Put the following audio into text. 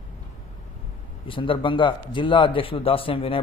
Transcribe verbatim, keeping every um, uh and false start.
ఈ సందర్భంగా జిల్లా అధ్యక్షులు దాస్యం వినయ్.